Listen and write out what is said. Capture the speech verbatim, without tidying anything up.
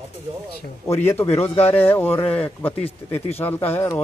अच्छा। और ये तो बेरोजगार है और बत्तीस तैंतीस साल का है। और।